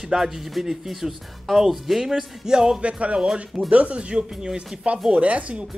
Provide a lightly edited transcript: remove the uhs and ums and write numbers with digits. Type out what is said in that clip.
De benefícios aos gamers e é óbvio, é claro, é lógico, mudanças de opiniões que favorecem o